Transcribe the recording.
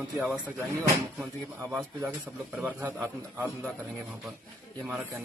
मुख्यमंत्री आवास तक जाएंगे और मुख्यमंत्री के आवास पर जाकर सब लोग परिवार के साथ आत्मदाह करेंगे वहाँ पर। ये हमारा कहना।